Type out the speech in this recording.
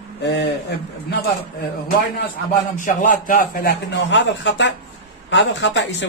بنظر هواي ناس عبالهم شغلات تافهة، لكنه هذا الخطأ يسوي.